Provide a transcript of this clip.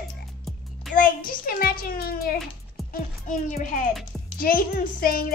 Like, just imagine in your head, Jaden saying.